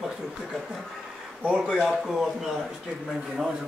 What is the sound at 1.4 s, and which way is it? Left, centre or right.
Speech, right.